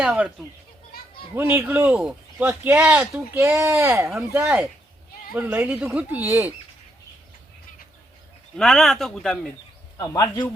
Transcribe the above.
આવડતું. હું નીકળું તો કે તું કે સમજાય, બધું લઈ લીધું ખોટું એ. ના ના, આ તો ગુદામ મેલ અમાર જેવું.